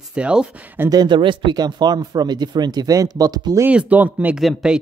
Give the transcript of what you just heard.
Itself, and then the rest we can farm from a different event. But please don't make them pay.